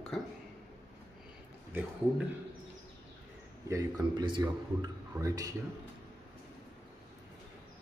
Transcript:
The hood, yeah, you can place your hood right here.